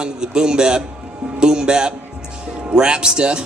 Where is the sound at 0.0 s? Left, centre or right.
Centre.